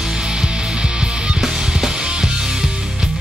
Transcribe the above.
(no speech)